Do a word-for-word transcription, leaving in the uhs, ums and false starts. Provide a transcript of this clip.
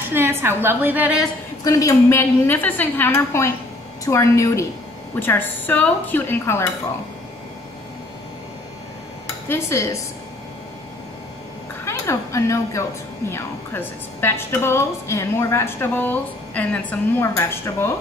How lovely that is. It's gonna be a magnificent counterpoint to our gnudi, which are so cute and colorful. This is kind of a no guilt meal because it's vegetables and more vegetables and then some more vegetables.